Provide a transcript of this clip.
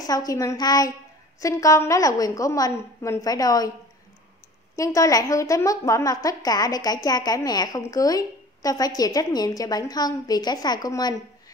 Sau khi mang thai, sinh con đó là quyền của mình, mình phải đòi. Nhưng tôi lại hư tới mức bỏ mặc tất cả để cãi cha cãi mẹ không cưới. Tôi phải chịu trách nhiệm cho bản thân vì cái sai của mình.